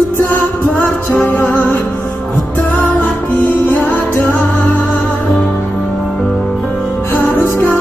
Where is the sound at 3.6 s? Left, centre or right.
Left.